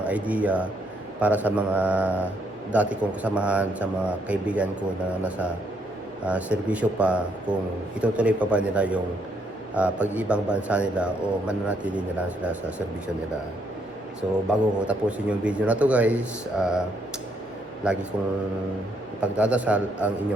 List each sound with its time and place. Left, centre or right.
0.0 s a man's voice: centre
6.2 s a man's voice: centre
14.5 s a man's voice: centre
17.8 s a man's voice: centre
19.2 s a man's voice: centre